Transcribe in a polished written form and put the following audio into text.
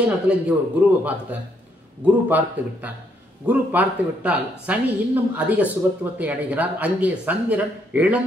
நேரத்தில் இங்கே ஒரு குருவை பார்த்துட்டார். குரு பார்த்து விட்டார். குரு பார்த்து விட்டால் சனி இன்னும் அதிக சுபத்துவத்தை அடைகிறார். அங்கே சந்திரன் இழந்த